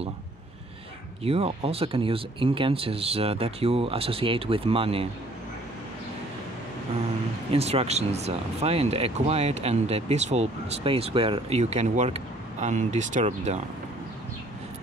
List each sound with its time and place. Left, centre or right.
1.2 s speech: right
7.5 s speech: right